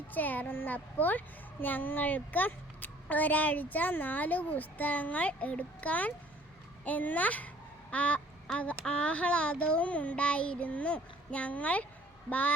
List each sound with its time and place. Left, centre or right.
0.1 s a child's voice: left